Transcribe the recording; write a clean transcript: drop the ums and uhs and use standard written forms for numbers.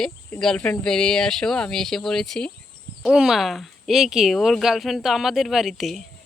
Girlfriend বেরিয়ে আসো, আমি এসে পড়েছি। ও মা, এ কি, ওর গার্লফ্রেন্ড তো আমাদের বাড়িতে।